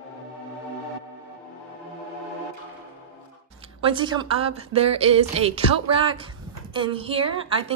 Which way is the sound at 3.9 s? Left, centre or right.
Centre.